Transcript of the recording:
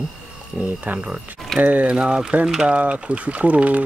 Ni TANROADS. Napenda kushukuru.